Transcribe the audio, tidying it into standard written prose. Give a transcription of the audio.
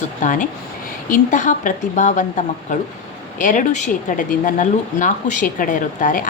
ಇಂತಹ ಪ್ರತಿಭಾವಂತ ಮಕ್ಕಳು 2 ಶೇಕಡದಿಂದ 4% ಇರುತ್ತಾರೆ.